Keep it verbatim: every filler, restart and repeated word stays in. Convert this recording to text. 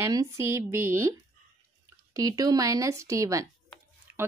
M C V T two minus T one.